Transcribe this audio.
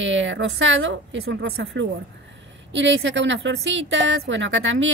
Rosado, es un rosa flúor. Y le hice acá unas florcitas, bueno, acá también.